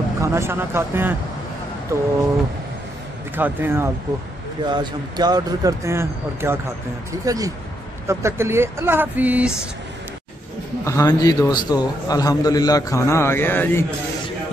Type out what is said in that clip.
खाना शाना खाते हैं तो दिखाते हैं आपको कि आज हम क्या ऑर्डर करते हैं और क्या खाते हैं। ठीक है जी, तब तक के लिए अल्लाह हाफिज़। हाँ जी दोस्तों, अल्हम्दुलिल्लाह खाना आ गया है जी।